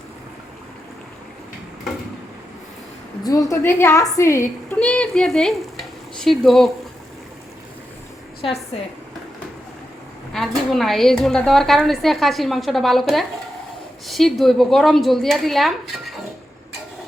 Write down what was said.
ঝোল তো দেখি আছে, একটু নিয়ে দিয়ে দেই, সিদ্ধ হোক। সারছে, আর দিব না। এই ঝোলটা দেওয়ার কারণে সে খাসির মাংসটা ভালো করে সিদ্ধ হইব। গরম ঝোল দিয়ে দিলাম।